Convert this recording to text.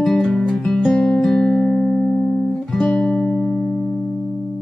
(no speech)